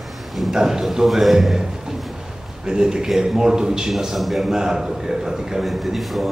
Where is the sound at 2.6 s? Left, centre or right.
Centre.